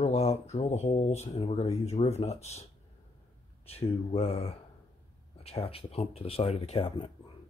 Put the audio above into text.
Drill the holes, and we're going to use rivnuts to attach the pump to the side of the cabinet.